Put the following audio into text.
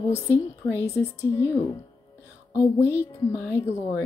Will sing praises to you. Awake, my glory.